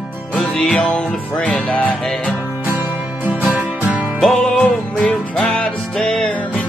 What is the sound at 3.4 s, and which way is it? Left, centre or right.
Music, right.